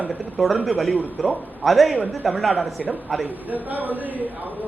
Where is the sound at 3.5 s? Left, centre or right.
Right.